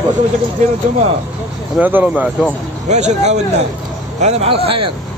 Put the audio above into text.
واش راكم ديروا أنتم؟ نهضروا معاكم. واش خاوتنا؟ أنا مع الخير.